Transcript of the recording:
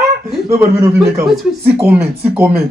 Nobody wey no fit make am. Wait, wait. See comment, see comment.